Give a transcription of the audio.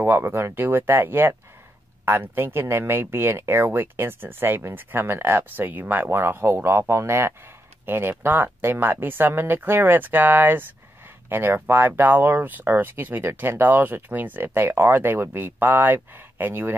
What we're going to do with that yet. I'm thinking there may be an Airwick Instant Savings coming up, so you might want to hold off on that. And if not, they might be some in the clearance, guys. And they're $5, or excuse me, they're $10, which means if they are, they would be $5, and you would